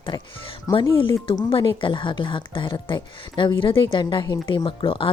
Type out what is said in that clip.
ಮನೆಯಲ್ಲಿ ತುಂಬಾ ಕಲಹಗಳಾಗ್ತಾ ಇರುತ್ತೆ. ನಾವು ಇರೋದೇ ಗಂಡ ಹೆಂಡತಿ ಮಕ್ಕಳು.